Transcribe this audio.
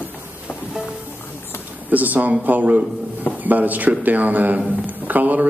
This is a song Paul wrote about his trip down Colorado.